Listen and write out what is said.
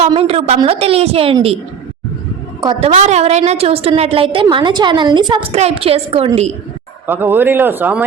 Comment రూపంలో తెలియజేయండి. కొత్త వారు ఎవరైనా చూస్తున్నట్లయితే మన ఛానల్ని సబ్స్క్రైబ్ చేసుకోండి. ఒక ఊరిలో.